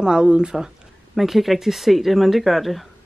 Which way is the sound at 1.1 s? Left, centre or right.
Centre.